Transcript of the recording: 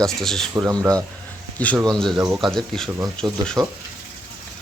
কাজটা শেষ করে আমরা কিশোরগঞ্জে যাব কাজে, কিশোরগঞ্জ 1400।